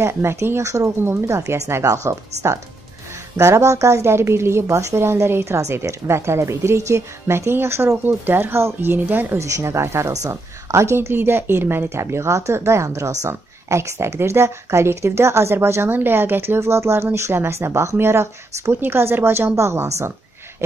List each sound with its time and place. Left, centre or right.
0.0 s speech: right
1.0 s speech: right
9.4 s a woman's voice: right
11.0 s a woman's voice: right
13.3 s speech: right